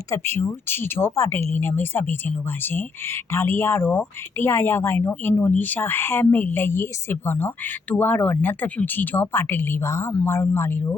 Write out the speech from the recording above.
တဖြူချီချောပါတိတ်လေးနဲ့မိတ်ဆက်ပေးခြင်းလို့ပါရှင်။ဒါလေးကတော့100%အင်ဒိုနီးရှား handmade လက်ရေးအစစ်ပေါ့နော်။သူကတော့နတ်တဖြူချီချောပါတိတ်လေးပါမမတို့ညီမလေးတို့။